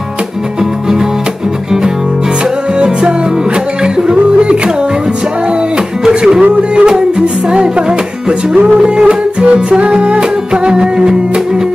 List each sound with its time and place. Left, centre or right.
2.8 s music: right
6.0 s music: centre